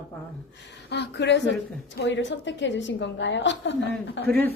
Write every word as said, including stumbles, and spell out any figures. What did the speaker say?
봐. 아, 그래서 그러니까. 저희를 선택해 주신 건가요? 응, 그래서.